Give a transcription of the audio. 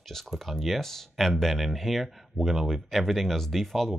Just click on yes. And then in here, we're going to leave everything as default. We're